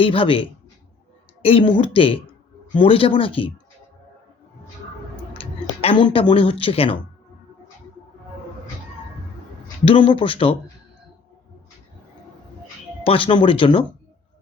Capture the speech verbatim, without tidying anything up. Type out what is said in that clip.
এইভাবে এই মুহূর্তে মরে যাব নাকি, এমনটা মনে হচ্ছে কেন? দু নম্বর প্রশ্ন পাঁচ নম্বরের জন্য।